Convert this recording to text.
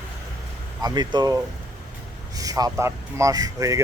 আমি তো 7-8 মাস হয়ে গেছে।